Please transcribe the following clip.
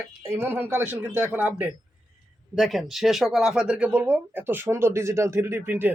ইমন home collection কিন্তু এখন update. দেখেন, সে সকল আফাদেরকে বলবো, এত সুন্দর ডিজিটাল 3D প্রিন্টের।